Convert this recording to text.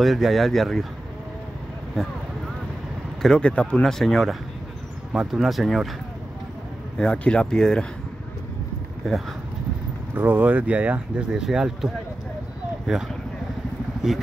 Desde allá, desde arriba. Creo que tapó una señora, mató una señora. Aquí la piedra. Rodó desde allá, desde ese alto. Y